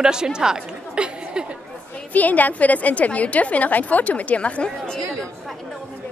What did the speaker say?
Wunderschönen Tag. Vielen Dank für das Interview. Dürfen wir noch ein Foto mit dir machen? Natürlich.